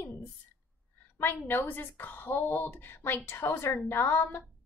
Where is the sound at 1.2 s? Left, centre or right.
Left.